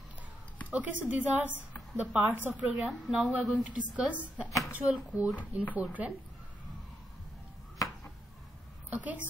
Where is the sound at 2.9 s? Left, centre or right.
Centre.